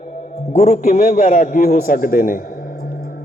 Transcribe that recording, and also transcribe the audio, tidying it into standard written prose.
گرو کیویں ویراگی ہو سکدے نیں؟